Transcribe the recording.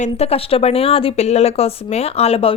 ఎంత కష్టపడినా అది పిల్లల కోసమే, వాళ్ళ.